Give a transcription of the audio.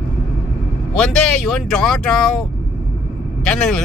Vấn đề yuan rõ trâu cho nên.